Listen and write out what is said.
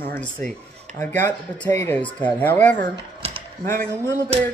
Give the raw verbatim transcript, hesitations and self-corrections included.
Hard to see. I've got the potatoes cut. However, I'm having a little bit of